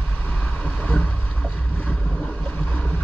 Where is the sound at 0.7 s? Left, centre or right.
Left.